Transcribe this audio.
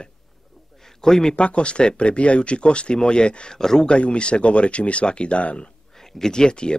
Koji mi pakoste, prebijajući kosti moje, rugaju mi se govoreći mi svaki dan: gdje ti je